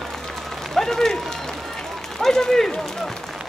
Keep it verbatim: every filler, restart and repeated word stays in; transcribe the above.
Vai David! Vai David!